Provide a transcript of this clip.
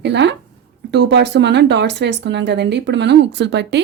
ఇలా 2 పార్ట్స్ మనం డాట్స్ వేసుకున్నాం కదండి. ఇప్పుడు మనం ఉక్సులు పట్టి.